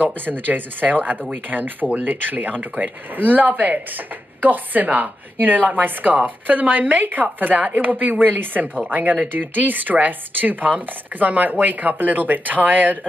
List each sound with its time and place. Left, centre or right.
0.0 s speech: right